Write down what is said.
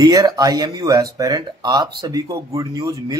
Dear IMU aspirant, आप सभी को गुड न्यूज मिल।